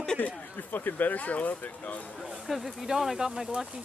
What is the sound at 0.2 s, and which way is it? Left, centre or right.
Speech, left.